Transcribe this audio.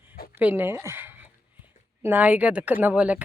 പിന്നെ നായിക നിൽക്കുന്ന പോലെ.